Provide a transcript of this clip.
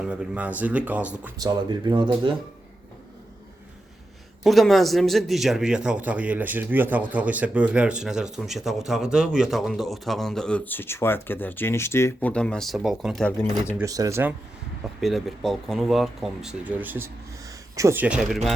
Bir mənzildir, qazlı kupçalı bir binadadır. Burada mənzilimizin digər bir yataq otağı yerləşir. Bu yataq otağı isə böyüklər üçün nəzərdə tutulmuş yataq otağıdır. Bu yatağın da otağının da ölçüsü kifayət qədər genişdir. Buradan mən sizə balkonu təqdim edəcəm, göstərəcəm. Bax belə bir balkonu var, kombisi görürsüz. Köç yaşa bir mənzil.